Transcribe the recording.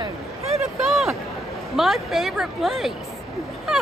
Who'da thunk? My favorite place.